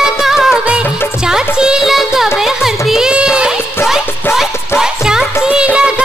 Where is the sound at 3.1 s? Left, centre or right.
Centre.